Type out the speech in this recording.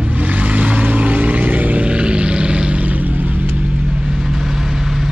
(no speech)